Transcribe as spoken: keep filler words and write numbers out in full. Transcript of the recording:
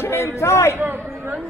In tight.